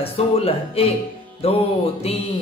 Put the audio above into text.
16 1 2 3।